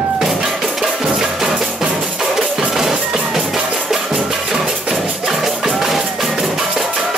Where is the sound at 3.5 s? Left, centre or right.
Right.